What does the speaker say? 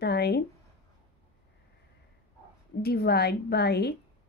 9 divide by.